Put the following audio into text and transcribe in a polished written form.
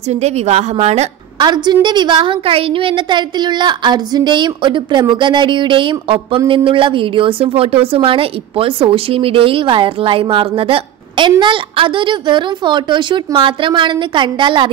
അർജുന്റെ വിവാഹമാണ്. അർജുന്റെ വിവാഹം കഴിഞ്ഞു എന്ന തരത്തിലുള്ള അർജുന്റെയും ഒരു പ്രമുഖ നടിയുടെയും ഒപ്പം നിന്നുള്ള വീഡിയോസും ഫോട്ടോസുമാണ് ഇപ്പോൾ സോഷ്യൽ മീഡിയയിൽ വൈറലായി മാറുന്നത്. എന്നാൽ അതൊരു വെറും ഫോട്ടോഷൂട്ട് മാത്രമാണെന്ന് കണ്ടാൽ